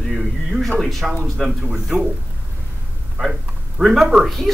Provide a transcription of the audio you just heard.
You usually challenge them to a duel. Right? Remember, he's